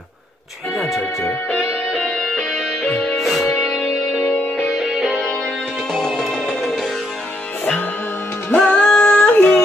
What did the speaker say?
최대한 절제. 사랑이.